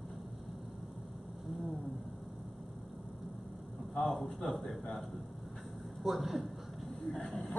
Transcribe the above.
Some powerful stuff there, Pastor. What?